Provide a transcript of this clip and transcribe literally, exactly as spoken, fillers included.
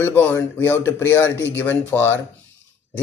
Bond, we have to priority given for.